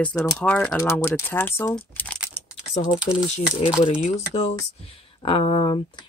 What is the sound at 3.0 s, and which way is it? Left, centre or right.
Speech, centre.